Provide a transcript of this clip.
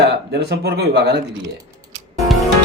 जनसंपर्क विभागानं दिली आहे.